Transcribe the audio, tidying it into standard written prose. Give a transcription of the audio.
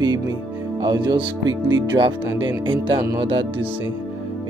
Pay me. I'll just quickly draft and then enter another this thing.